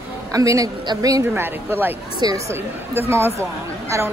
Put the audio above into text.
I'm being dramatic, but like seriously, this mall is long. I don't